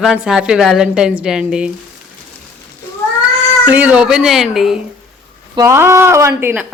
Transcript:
Advance happy Valentine's day అండి. Please open చేయండి. వా అంటీనా.